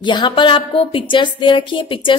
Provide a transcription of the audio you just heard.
यहाँ पर आपको पिक्चर्स दे रखी है, पिक्चर्स।